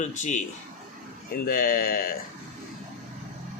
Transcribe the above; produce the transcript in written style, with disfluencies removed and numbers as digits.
இந்த.